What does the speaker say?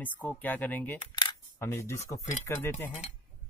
इसको क्या करेंगे, हम इस डिश को फिट कर देते हैं।